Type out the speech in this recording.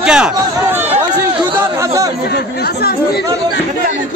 Aka. Boshing ko'tar, Hasan.